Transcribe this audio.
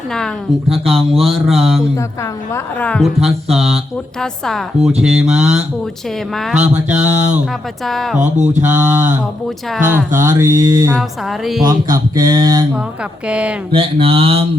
นัง อุทกังวรัง อุตกังวรัง พุทธัสสะ พุทธัสสะ ปูเชมะ ปูเชมะ ข้าพเจ้า ข้าพเจ้า ขอบูชา ขอบูชา ข้าวสาลี ข้าวสาลี พร้อมกับแกง พร้อมกับแกง และน้ำ